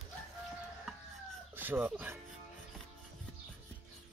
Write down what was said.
So.